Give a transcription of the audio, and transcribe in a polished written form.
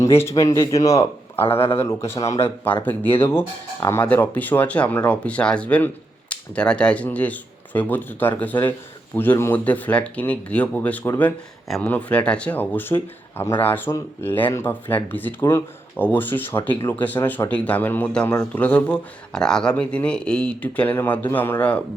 ইনভেস্টমেন্টের জন্য আলাদা আলাদা লোকেশান আমরা পারফেক্ট দিয়ে দেবো। আমাদের অফিসও আছে, আপনারা অফিসে আসবেন। যারা চাইছেন যে হৈবতী তারকেশ্বরে পুজোর মধ্যে ফ্ল্যাট কিনে গৃহপ্রবেশ করবেন, এমনও ফ্ল্যাট আছে, অবশ্যই আপনারা আসুন, ল্যান্ড বা ফ্ল্যাট ভিজিট করুন। অবশ্যই সঠিক লোকেশানে সঠিক দামের মধ্যে আমরা তুলে ধরবো। আর আগামী দিনে এই ইউটিউব চ্যানেলের মাধ্যমে আমরা।